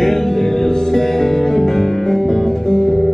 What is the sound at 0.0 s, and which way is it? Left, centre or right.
Music, centre.